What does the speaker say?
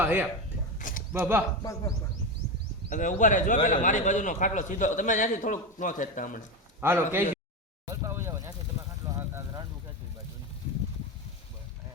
એક બા બા. હવે ઉભા રહેજો, પેલા મારી બાજુનો ખાટલો સીધો. તમે ત્યાંથી થોડુંક ન ખેંચતા હમણાં. હાલો કે. બલપા વહી જાઓ ત્યાંથી, તમે ખાટલો આ રાંડું ખેંચો એ બાજુ. બસ.